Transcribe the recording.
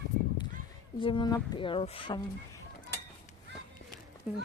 Idziemy na pierwszą.